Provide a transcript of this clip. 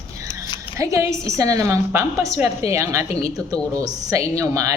Hi guys! Isa na namang pampaswerte ang ating ituturo sa inyo. Maaari